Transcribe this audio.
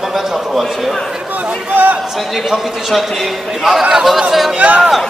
매트 앞으로 와주세요. 샌지 컴피티션 팀 박건수님.